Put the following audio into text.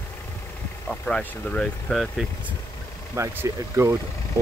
Operation of the roof, perfect. Makes it a good